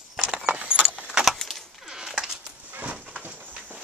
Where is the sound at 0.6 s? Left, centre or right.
Centre.